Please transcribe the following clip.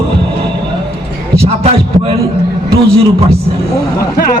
27.20%।